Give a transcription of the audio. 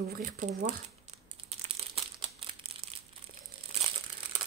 Ouvrir pour voir.